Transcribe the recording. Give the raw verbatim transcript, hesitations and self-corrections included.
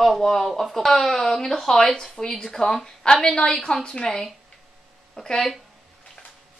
Oh wow, I've got. Uh, I'm gonna hide for you to come. At midnight, you come to me. Okay?